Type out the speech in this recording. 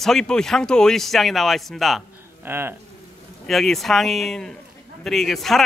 서귀포 향토 오일시장에 나와 있습니다. 여기 상인들이 살아.